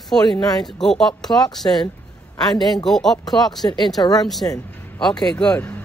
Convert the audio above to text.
49th, go up Clarkson, and then go up Clarkson into Remsen. Okay, good.